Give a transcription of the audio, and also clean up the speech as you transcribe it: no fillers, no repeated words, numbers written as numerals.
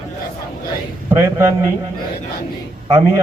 प्रयत्नांनी आम्ही.